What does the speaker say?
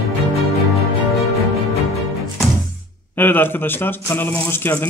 Evet arkadaşlar, kanalıma hoş geldiniz.